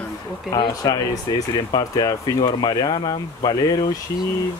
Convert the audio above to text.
O pereche. Așa este, este din partea finilor Mariana, Valeriu și...